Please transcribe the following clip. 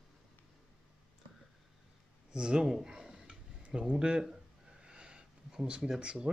So, Rude, du kommst wieder zurück.